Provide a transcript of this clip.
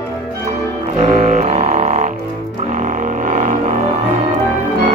(no speech)